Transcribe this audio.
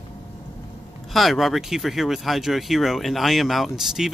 Hi, Robert Kiefer here with Hydro Hero, and I am out in